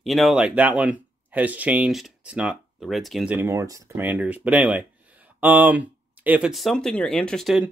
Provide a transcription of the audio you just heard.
You know, like that one has changed. It's not the Redskins anymore. It's the Commanders. But anyway, if it's something you're interested,